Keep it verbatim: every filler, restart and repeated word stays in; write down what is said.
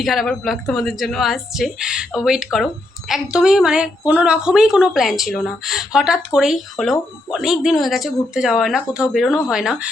দীঘার আবার ব্লগ তোমাদের জন্য আসছে, ওয়েট করো। একদমই মানে কোনো রকমই কোনো প্ল্যান ছিল না, হঠাৎ করেই হলো। অনেক দিন হয়ে গেছে ঘুরতে যাওয়া হয় না, কোথাও বেরোনো হয় না।